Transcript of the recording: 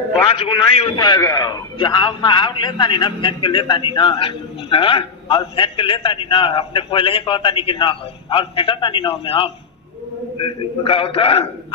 5 गो नहीं हो पाएगा। जहाँ हम और लेता नहीं ना, फेंक के लेता नहीं ना। हाँ? और फेंक के लेता नहीं ना, अपने पहले ही कहता नहीं कि ना हो, और फेंकता नहीं ना हमें हम। का होता?